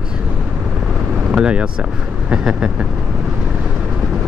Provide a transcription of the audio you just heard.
Olha aí a selfie.